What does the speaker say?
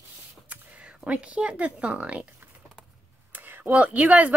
I can't decide. Well, you guys